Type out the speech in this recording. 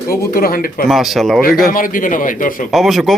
কবুতর 100%। মাশাআল্লাহ, অভিজ্ঞ। আমার দিবে না ভাই দর্শক। অবশ্যই।